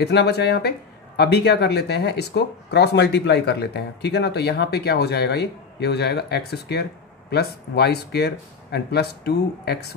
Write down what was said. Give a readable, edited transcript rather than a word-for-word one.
इतना बचा यहाँ पे। अभी क्या कर लेते हैं, इसको क्रॉस मल्टीप्लाई कर लेते हैं, ठीक है ना। तो यहाँ पे क्या हो जाएगा, ये हो जाएगा x square plus y square and plus 2xy।